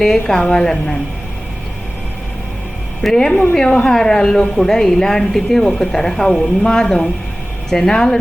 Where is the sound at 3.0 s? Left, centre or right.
Centre.